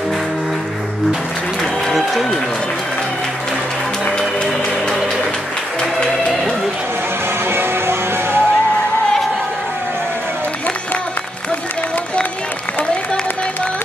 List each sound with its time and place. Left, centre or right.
7.5 s music: right